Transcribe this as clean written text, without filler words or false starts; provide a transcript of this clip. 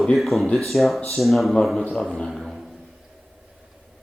Kondycja syna marnotrawnego.